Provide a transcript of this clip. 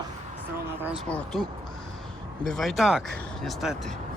Strona transportu. Bywa i tak, niestety.